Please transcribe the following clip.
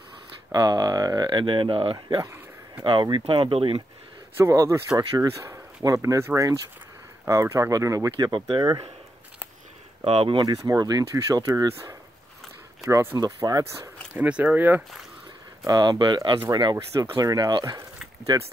And then, we plan on building several other structures, one up in this range. We're talking about doing a wickiup up there. We want to do some more lean-to shelters throughout some of the flats in this area. But as of right now, we're still clearing out dead